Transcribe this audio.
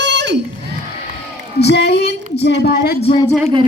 जय हिंद, जय भारत, जय जय.